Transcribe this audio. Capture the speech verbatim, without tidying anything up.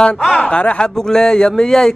Qaraxa bugleeya miyay?